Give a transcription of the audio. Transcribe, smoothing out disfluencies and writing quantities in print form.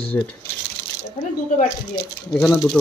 এখানে দুটো ব্যাটারি আছে। এখানে দুটো।